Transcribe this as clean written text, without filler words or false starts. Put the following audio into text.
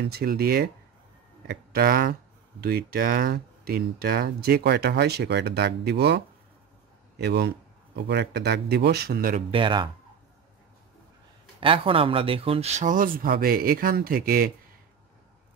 Pencil দিয়ে একটা, দুইটা, তিনটা, যে কয়টা হয় সে কয়টা দাগ দিব এবং উপরে একটা দাগ দিব, সুন্দর বেড়া। এখন আমরা দেখুন সহজভাবে এখান থেকে।